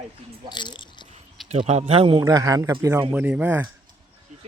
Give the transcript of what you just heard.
เจ้าภาพทางมุกดาหารครับพี่น้องมื้อนี้มา